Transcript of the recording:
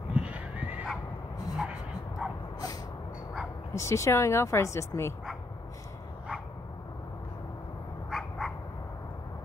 Is she showing off or is it just me?